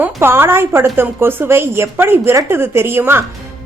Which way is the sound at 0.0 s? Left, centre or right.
Right.